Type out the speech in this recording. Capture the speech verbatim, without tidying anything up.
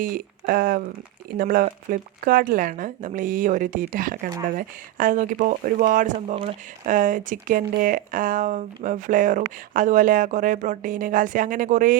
നമ്മൾ ഫ്ലിപ്കാർട്ടിലാണ് നമ്മൾ ഈ ഒരു തീറ്റ കണ്ടത്. അത് നോക്കിയപ്പോൾ ഒരുപാട് സംഭവങ്ങൾ, ചിക്കന്റെ ഫ്ലേവറും അതുപോലെ കുറേ പ്രോട്ടീന്, കാൽസ്യം, അങ്ങനെ കുറേ.